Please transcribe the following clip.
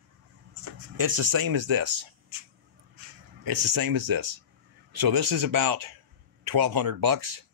It's the same as this. It's the same as this. So this is about 1,200 bucks.